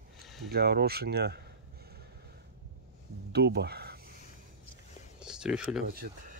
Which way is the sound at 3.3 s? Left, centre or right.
Right.